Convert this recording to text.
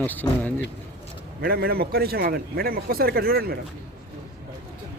వస్తున్నాను అని చెప్పి. మేడం, మేడం, ఒక్క నిమిషం ఆగండి మేడం. ఒక్కసారి ఇక్కడ చూడండి మేడం.